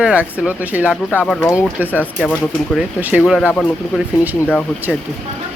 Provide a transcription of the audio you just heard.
রাখছিল, তো সেই লাড্ডুটা আবার রং উঠতেছে আজকে আবার নতুন করে, তো সেগুলোর আবার নতুন করে ফিনিশিং দেওয়া হচ্ছে আর কি।